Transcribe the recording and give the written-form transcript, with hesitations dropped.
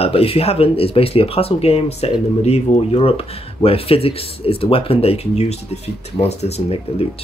But if you haven't, it's basically a puzzle game set in the medieval Europe where physics is the weapon that you can use to defeat monsters and make the loot.